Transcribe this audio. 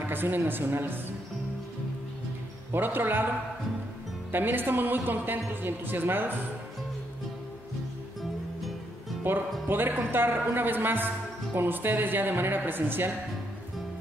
Demarcaciones nacionales. Por otro lado, también estamos muy contentos y entusiasmados por poder contar una vez más con ustedes ya de manera presencial.